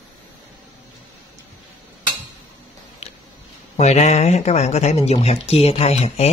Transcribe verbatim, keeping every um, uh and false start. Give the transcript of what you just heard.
Ngoài ra các bạn có thể mình dùng hạt chia thay hạt ép.